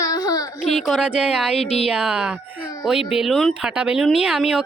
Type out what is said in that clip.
কি করা যায় আইডিয়া? ওই বেলুন, ফাটা বেলুন নিয়ে আমি।